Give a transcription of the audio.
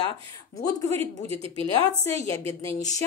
Вот, говорит, будет апелляция, я бедная несчастная.